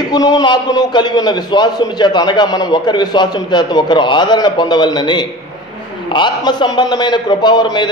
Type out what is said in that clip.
నీకును నాకును కలిగి ఉన్న విశ్వాసము చేత, అనగా మనం ఒకరి విశ్వాసం చేత ఒకరు ఆదరణ పొందవలనని ఆత్మ సంబంధమైన కృపావరం.